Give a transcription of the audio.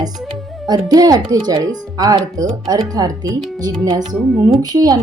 अध्याय 48. आर्त, अर्थार्थी, जिज्ञासू, मुमुक्षू.